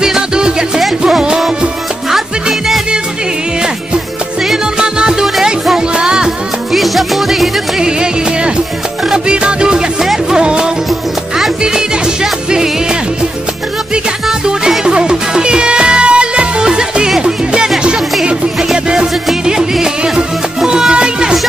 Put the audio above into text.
ناضو كاع تلفون عارفني أنا نبغيه، c'est normal ناضو نايفو كي شافوني نبغيه. ربي ناضو كاع تلفون عارفيني نعشق فيه، ربي كاع ناضو نايفو يا لا نموت عليه يا نعشق فيه، ايامات تديني عليه واي نعشق.